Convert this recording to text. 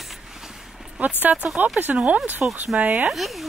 Wat staat erop? Is een hond volgens mij, hè?